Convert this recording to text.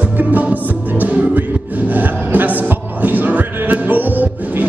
Looking for something to eat. At Mess Papa, he's ready to go. He